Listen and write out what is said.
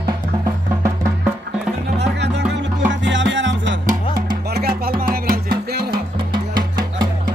बड़का जंगल में तू हाथी आबी आराम से, बड़का पहलवान आबि रहल छै, तैयार रह।